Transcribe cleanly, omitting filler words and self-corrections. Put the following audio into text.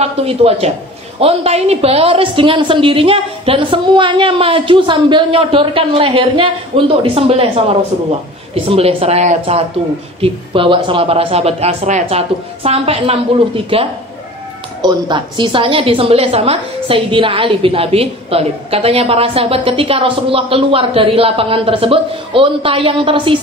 Waktu itu aja. Onta ini baris dengan sendirinya dan semuanya maju sambil nyodorkan lehernya untuk disembelih sama Rasulullah. Disembelih seret satu, dibawa sama para sahabat seret satu, sampai 63 onta. Sisanya disembelih sama Sayyidina Ali bin Abi Thalib. Katanya para sahabat, ketika Rasulullah keluar dari lapangan tersebut, onta yang tersisa